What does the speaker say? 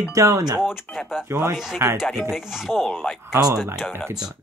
Donut. George, Peppa, Mummy Pig and Daddy Pig all like custard donuts.